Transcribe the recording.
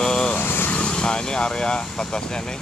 Nah, ini area batasnya nih.